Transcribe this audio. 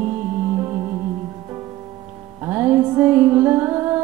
I say love.